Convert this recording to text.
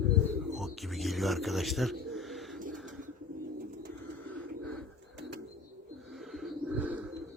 Ok gibi geliyor arkadaşlar.